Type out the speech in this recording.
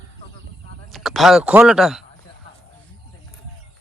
খোল ওটা।